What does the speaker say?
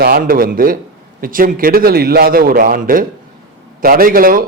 ஆண்டு நிச்சயம் கெடுதல் இல்லாத ஒரு ஆண்டு. தடைகளோ